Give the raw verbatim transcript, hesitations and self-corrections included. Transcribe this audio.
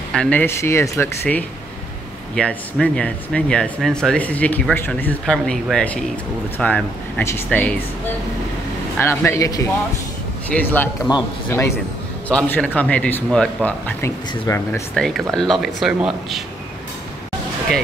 And there she is, look, see? Yasmin, Yasmin, Yasmin. So this is Yiki restaurant. This is apparently where she eats all the time and she stays. And I've met Yiki. She is like a mum, she's amazing. So I'm just gonna come here, do some work, but I think this is where I'm gonna stay because I love it so much. Okay.